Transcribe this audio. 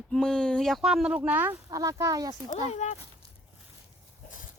มืออย่าคว่ำนะลูกนะอาลากาอย่าสิ Ole hyvä.